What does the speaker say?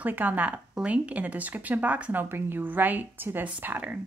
Click on that link in the description box and I'll bring you right to this pattern.